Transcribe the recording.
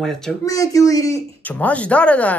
まやっちゃう？迷宮入り。マジ誰だよ。